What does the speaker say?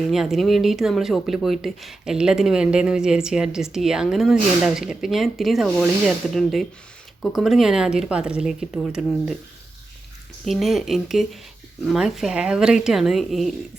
ഇനി അതിന് വേണ്ടിയിട്ട് നമ്മൾ ഷോപ്പിൽ പോയിട്ട് എല്ലാത്തിനും വേണ്ടേന്ന് വിചാരിച്ച് അഡ്ജസ്റ്റ് ചെയ്യുക, അങ്ങനെയൊന്നും ചെയ്യേണ്ട ആവശ്യമില്ല. ഇപ്പം ഞാൻ ഇത്തിരി സവോളയും ചേർത്തിട്ടുണ്ട്. കുക്കുമ്പർ ഞാൻ ആദ്യം ഒരു പാത്രത്തിലേക്ക് ഇട്ട് കൊടുത്തിട്ടുണ്ട്. പിന്നെ എനിക്ക് my favourite ആണ് ഈ.